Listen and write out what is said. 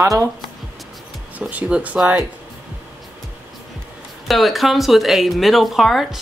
Model. That's what she looks like. So it comes with a middle part.